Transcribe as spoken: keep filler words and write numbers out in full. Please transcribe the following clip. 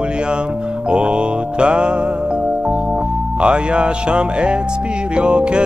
ים אותך. היה שם עץ פריו.